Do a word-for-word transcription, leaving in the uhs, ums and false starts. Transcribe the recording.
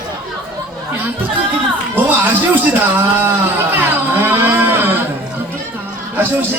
네, 안타깝게 됐어요. 너무 아쉬우시다. 그러니까요. 네. 아깝다. 아쉬우시.